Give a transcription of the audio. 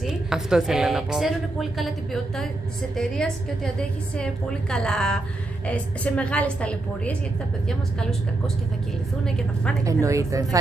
Αυτό ήθελα να πω. Ξέρουν πολύ καλά την ποιότητα της εταιρείας και ότι αντέχει σε πολύ καλά, σε μεγάλες ταλαιπωρίες, γιατί τα παιδιά μας καλώς ή κακώς και θα κυληθούν και θα φάνε και Εννοείται. Θα.